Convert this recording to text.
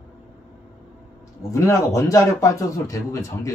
우리나라가 원자력 발전소를 대부분 전기를